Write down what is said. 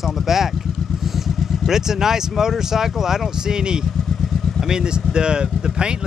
On the back. But it's a nice motorcycle. I don't see any, I mean, the paint